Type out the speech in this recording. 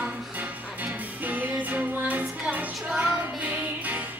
I can feel the ones control me.